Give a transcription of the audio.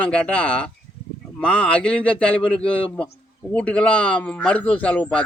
கேட்டால் அகில இந்திய தலைவருக்கு வீட்டுக்கெல்லாம் மருத்துவ செலவு பார்த்து.